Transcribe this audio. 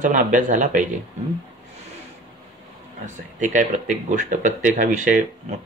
पण अभ्यास झाला पाहिजे. असं आहे ते. काय प्रत्येक गोष्ट, प्रत्येक हा विषय मोठा.